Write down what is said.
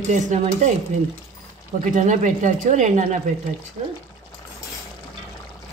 పెట్టేసినామంటే అయిపోయింది. ఒకటన్నా పెట్టచ్చు, రెండన్నా పెట్టచ్చు.